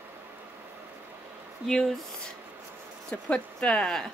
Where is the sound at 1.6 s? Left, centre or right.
Centre.